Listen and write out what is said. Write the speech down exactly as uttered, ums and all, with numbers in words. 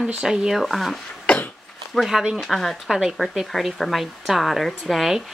To show you, um, we're having a Twilight birthday party for my daughter today.